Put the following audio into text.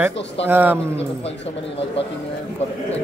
Still stuck on because I've been playing so many like Bucky mirrors, but.